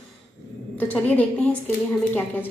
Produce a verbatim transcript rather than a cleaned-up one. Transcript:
तो चलिए देखते हैं इसके लिए हमें क्या क्या चाहिए।